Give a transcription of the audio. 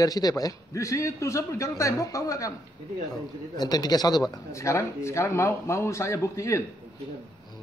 Dari situ ya Pak ya? Di situ saya pegang tembok, tahu nggak kamu? Benteng 31 Pak. Sekarang mau saya buktiin.